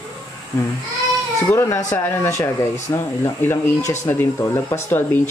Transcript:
Siguro nasa ano na siya guys, no? Ilang inches na din to. Lagpas 12 inches.